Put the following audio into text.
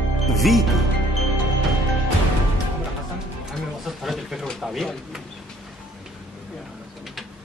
فيتو. عمرو حسن، محامي مؤسسة حرية الفكر والتعبير.